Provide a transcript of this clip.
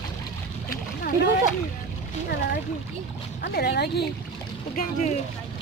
Dia masak. Ambil lagi. Ambil lah lagi. Pegang je.